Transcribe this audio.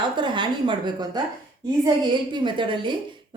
ಯಾವ ಥರ ಹ್ಯಾಂಡಲ್ ಮಾಡಬೇಕು ಅಂತ ಈಸಿಯಾಗಿ ALP ಮೆಥಡಲ್ಲಿ.